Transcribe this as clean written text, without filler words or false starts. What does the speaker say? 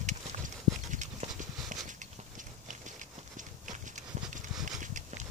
(no speech)